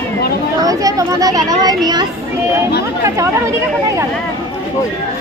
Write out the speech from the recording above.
ওই যে তোমাদের দাদাভাই নিয়ে আসছে মটকা চা। আবার ওইদিকে কোথায় গেল?